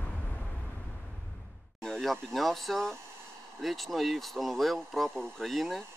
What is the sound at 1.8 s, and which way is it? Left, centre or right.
Speech, centre.